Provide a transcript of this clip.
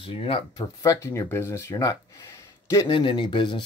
You're not perfecting your business. You're not getting into any business.